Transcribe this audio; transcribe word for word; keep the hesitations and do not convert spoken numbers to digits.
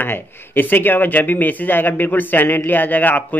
है। इससे क्या होगा, जब भी मैसेज आएगा बिल्कुल साइलेंटली आ जाएगा, आपको।